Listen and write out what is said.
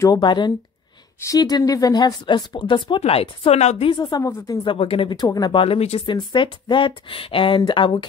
Joe Budden, she didn't even have the spotlight. So now these are some of the things that we're going to be talking about. Let me just insert that and I will.